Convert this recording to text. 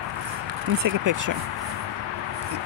Let me take a picture.